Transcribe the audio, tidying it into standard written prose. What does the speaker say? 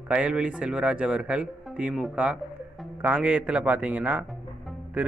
கயல்விழி செல்வராஜ் அவர்கள் திமுக. காங்கேயத்தில் பார்த்தீங்கன்னா திரு.